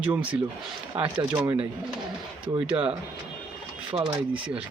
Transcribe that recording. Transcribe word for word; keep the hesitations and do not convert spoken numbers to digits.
জমছিল, আর একটা জমে নাই, তো ওইটা ফালাই দিছি আর কি।